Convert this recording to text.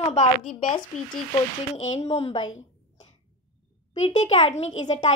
About the best PTE coaching in Mumbai. PTE Academic is a